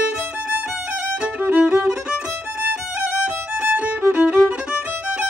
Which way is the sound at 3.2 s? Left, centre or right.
Right.